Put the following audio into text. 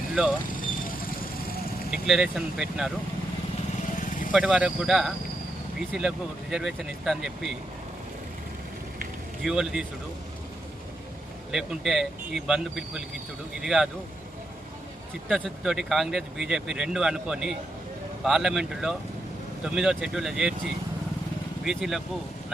లో డిక్లరేషన్ పెట్టినారు. ఇప్పటి వరకు కూడా బీసీలకు రిజర్వేషన్ ఇస్తా అని చెప్పి జీవోలు తీసుడు, లేకుంటే ఈ బంద్ పిలుపులకి ఇచ్చుడు ఇది కాదు. చిత్తశుద్ధితోటి కాంగ్రెస్, బీజేపీ రెండు అనుకొని పార్లమెంటులో 9వ షెడ్యూల్ చేర్చి బీసీలకు.